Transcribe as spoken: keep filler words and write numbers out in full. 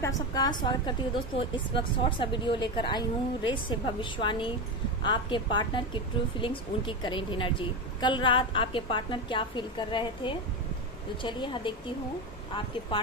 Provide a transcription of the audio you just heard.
आप सबका स्वागत करती हूँ दोस्तों। इस वक्त शॉर्ट सा वीडियो लेकर आई हूँ, रेस से भविष्यवाणी, आपके पार्टनर की ट्रू फीलिंग्स, उनकी करेंट एनर्जी। कल रात आपके पार्टनर क्या फील कर रहे थे, तो चलिए यहाँ देखती हूँ आपके पार्टनर।